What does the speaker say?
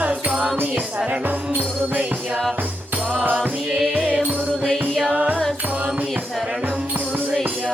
சுவாமியே சரணம் முருகையா. சுவாமியே முருகையா, சுவாமியே சரணம் முருகையா.